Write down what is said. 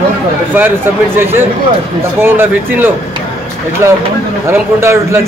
FIR submit చేసి తప్పకుండా విత్తిన్లో ఎట్లా హనంకొండ ఇట్లా.